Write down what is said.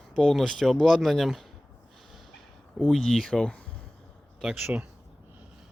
Повністю обладнанням уїхав. Так що.